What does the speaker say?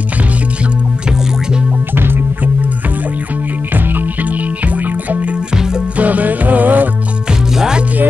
Coming up like.